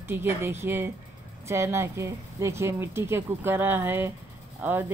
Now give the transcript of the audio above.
मिट्टी के देखिए, चाइना के देखिए, मिट्टी के कुकरा है और।